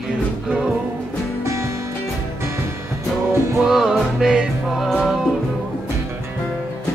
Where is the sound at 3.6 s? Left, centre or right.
Centre.